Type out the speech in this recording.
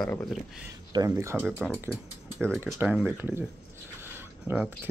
12 बज रहे, टाइम दिखा देता हूँ, रुकिए। ये देखिए टाइम देख लीजिए, रात के।